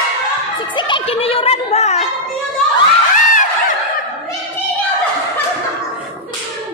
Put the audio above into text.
Siksik kay kiniyuran ba?